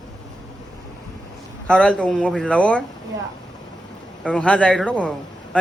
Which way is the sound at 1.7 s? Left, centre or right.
Centre.